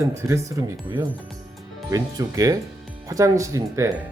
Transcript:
드레스룸이고요. 왼쪽에 화장실인데.